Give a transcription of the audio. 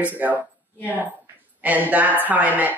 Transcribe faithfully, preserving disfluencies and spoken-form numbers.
Years ago. Yeah. And that's how I met.